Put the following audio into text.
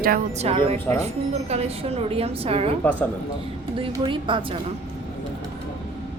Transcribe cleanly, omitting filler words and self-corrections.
এটা হচ্ছে আরো একটা সুন্দর কালেকশন, রোডিয়াম ছাড়া। 2 ভরি 5 আনা। 2 ভরি 5 আনা।